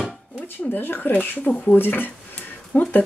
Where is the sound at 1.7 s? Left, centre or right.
Left.